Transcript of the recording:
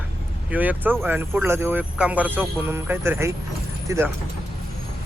ह्यो एक चौक आणि पुढला तो एक कामगार चौक म्हणून काहीतरी आहे तिथं.